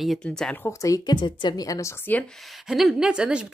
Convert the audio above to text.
نتاع الخوخ حتى هي كتهترني أنا شخصيا. هنا البنات أنا جبت.